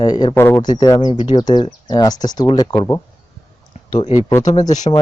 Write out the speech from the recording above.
এর পরবর্তীতে আমি ভিডিওতে আস্তে আস্তে উল্লেখ করব। তো এই প্রথমে যে সময়